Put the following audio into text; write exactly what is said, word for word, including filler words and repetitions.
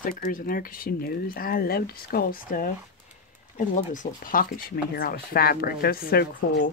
Stickers in there because she knows I love the skull stuff. I love this little pocket she made here out of fabric. That's so cool.